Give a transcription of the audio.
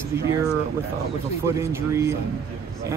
The year with a foot injury, and